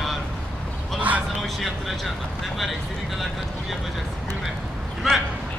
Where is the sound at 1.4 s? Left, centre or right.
Centre.